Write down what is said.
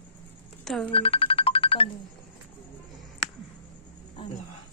Tau.